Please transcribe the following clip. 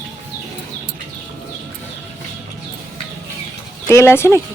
তেল আছে নাকি?